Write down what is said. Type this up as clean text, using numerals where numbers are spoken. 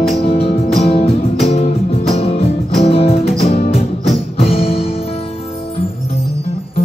(no speech)